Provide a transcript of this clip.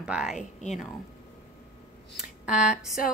By, you know. So.